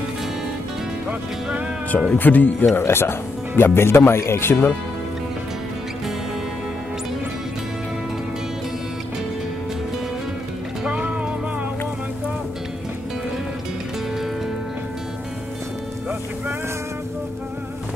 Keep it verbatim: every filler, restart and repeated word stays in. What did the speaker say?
Så ikke fordi, jeg, altså, jeg vælter mig i action, vel?